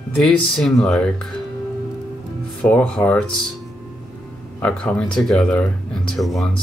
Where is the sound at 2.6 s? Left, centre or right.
Centre.